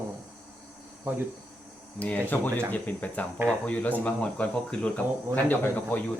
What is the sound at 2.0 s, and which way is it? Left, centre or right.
Speech, left.